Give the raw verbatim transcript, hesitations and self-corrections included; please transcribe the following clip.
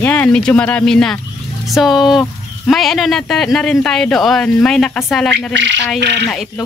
Yan, medyo marami na. So, may ano na, na rin tayo doon. May nakasalang na rin tayo na itlog.